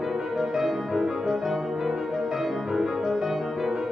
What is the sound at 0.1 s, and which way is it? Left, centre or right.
Music, centre.